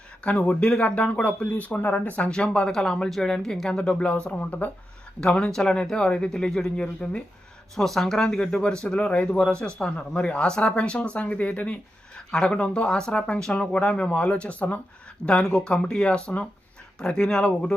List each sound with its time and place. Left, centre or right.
0.3 s speech: left
5.2 s speech: centre